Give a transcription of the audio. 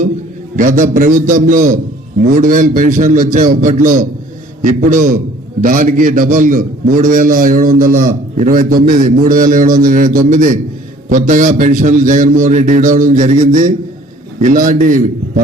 గత ప్రభుత్వంలో 3000 పెన్షన్లు వచ్చే అప్పట్లో, ఇప్పుడు దానికి డబల్ 3729, 3729 కొత్తగా పెన్షన్లు జగన్మోహన్ రెడ్డి ఇవ్వడం జరిగింది. ఇలాంటి.